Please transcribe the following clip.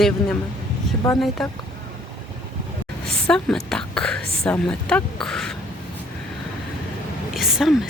Дивними. Хіба не так? Саме так, саме так. І саме.